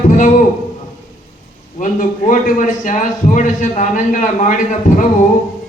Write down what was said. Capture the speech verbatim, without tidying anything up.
ಫಲವು ಒಂದು ಕೋಟಿ ವರ್ಷ ಷೋಡಶ ದಾನಗಳ ಮಾಡಿದ ಫಲವು.